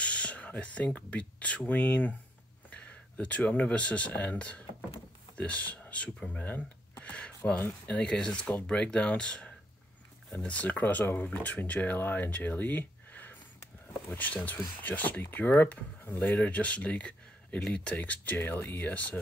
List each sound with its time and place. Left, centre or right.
0.0 s speech: centre